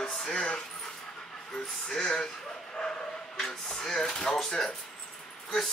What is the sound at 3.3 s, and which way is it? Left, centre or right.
Chopping, centre.